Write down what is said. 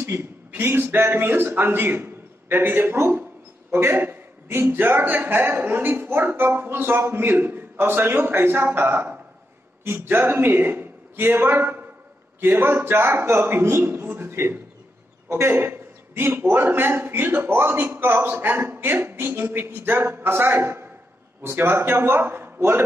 Figs, that means अंजीर, that is a fruit. Okay, the jug had only 4 cupfuls of milk. और संयोग ऐसा था कि जग में केवल 4 कप ही दूध थे। Okay, the old man filled all the cups and kept the empty jug aside. उसके बाद क्या हुआ? ओल्ड